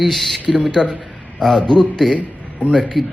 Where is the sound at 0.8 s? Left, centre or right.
Centre.